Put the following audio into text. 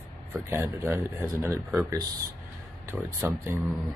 for Canada. It has another purpose towards something.